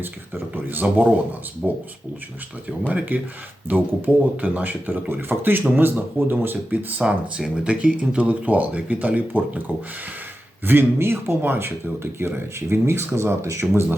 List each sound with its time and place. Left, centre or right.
0.0 s speech: right
1.6 s speech: centre
3.1 s speech: right
7.0 s speech: centre; by 9.7 s right
10.7 s speech: right